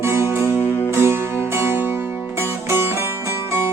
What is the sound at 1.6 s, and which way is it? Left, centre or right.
Music, right.